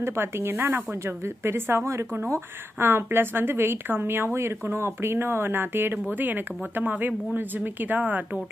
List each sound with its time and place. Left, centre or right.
0.0 s a woman's voice: right